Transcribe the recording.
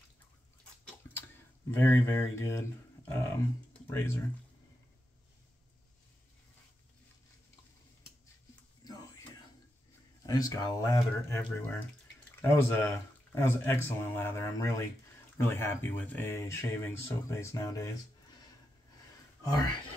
Very, very good razor. Oh yeah. I just got lather everywhere. That was an excellent lather. I'm really, really happy with AA Shaving soap base nowadays. All right.